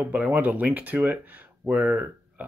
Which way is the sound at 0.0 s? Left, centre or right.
Right.